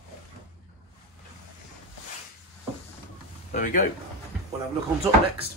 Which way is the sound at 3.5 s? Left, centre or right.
Left.